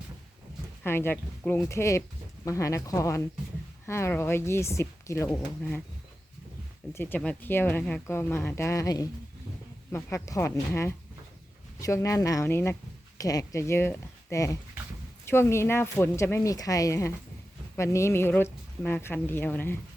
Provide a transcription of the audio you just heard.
ห่างจากกรุงเทพมหานคร 520 กิโลนะคะ คนที่จะมาเที่ยวนะคะก็มาได้ มาพักผ่อนนะคะ ช่วงหน้าหนาวนี้นะแขกจะเยอะ แต่ ช่วงนี้หน้าฝนจะไม่มีใครนะคะ วันนี้มีรถมาคันเดียวนะ